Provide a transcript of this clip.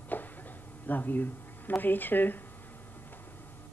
Love you. Love you too.